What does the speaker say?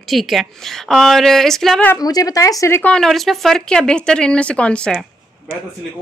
ठीक है। और इसके अलावा आप मुझे बताएं सिलिकॉन और इसमें फ़र्क क्या बेहतर इनमें से कौन सा है? बेहतर सिलिकॉन।